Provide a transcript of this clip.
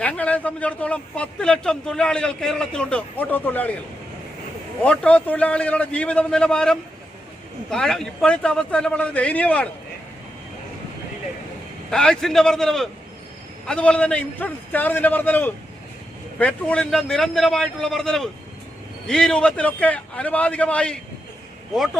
ഞങ്ങളെ സംബന്ധിച്ചിടത്തോളം 10 ലക്ഷം തൊഴിലാളികൾ കേരളത്തിലുണ്ട്. ഓട്ടോ തൊഴിലാളികൾ. ഓട്ടോ തൊഴിലാളികളുടെ ജീവിത നിലവാരം ഇപ്പോഴത്തെ അവസ്ഥ തന്നെ വളരെ ദയനീയമാണ്. ടാക്സിന്റെ വർധനവ്, അതുപോലെ തന്നെ ഇൻഷുറൻസ് ചാർജിന്റെ വർധനവ്, പെട്രോളിന്റെ നിരന്തരമായിട്ടുള്ള വർധനവ്, ഈ രൂപത്തിലൊക്കെ ആനുപാതികമായി ഓട്ടോ.